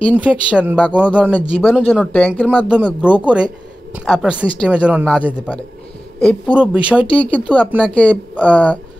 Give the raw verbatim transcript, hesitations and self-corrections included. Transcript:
Infection বা কোনো ধরনের জীবাণু যেন ট্যাঙ্কের মাধ্যমে গ্রো করে আপনার সিস্টেমে যেন না যেতে পারে। এই পুরো বিষয়টি কিন্তু আপনাকে।